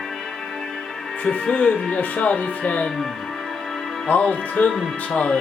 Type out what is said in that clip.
Küfür yaşar iken altın çağı.